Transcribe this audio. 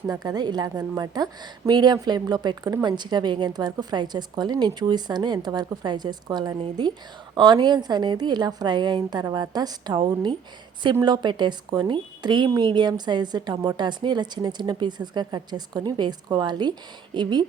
కదా, ఇలాగనమాట. మీడియం ఫ్లేమ్లో పెట్టుకుని మంచిగా వేగేంత వరకు ఫ్రై చేసుకోవాలి. నేను చూపిస్తాను ఎంతవరకు ఫ్రై చేసుకోవాలనేది. ఆనియన్స్ అనేది ఇలా ఫ్రై అయిన తర్వాత స్టవ్ని సిమ్లో పెట్టేసుకొని 3 మీడియం సైజు టమోటాస్ని ఇలా చిన్న చిన్న పీసెస్గా కట్ చేసుకొని వేసుకోవాలి. ఇవి.